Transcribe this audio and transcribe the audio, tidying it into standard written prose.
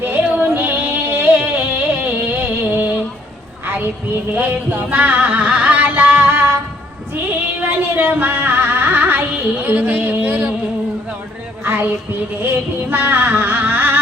देऊने अरे पिले भीमाला जीवन रमाईने, अरे पिले भीमा.